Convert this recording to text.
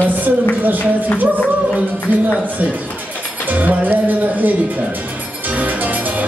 На сцену приглашается участник номер 12 Малявина Эрика.